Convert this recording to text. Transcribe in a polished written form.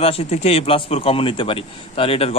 রাশি থেকে a plus 4 common নিতে পারি। তাহলে এটার।